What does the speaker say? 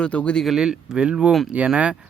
தொகுதிகளில் வெல்வோம் என.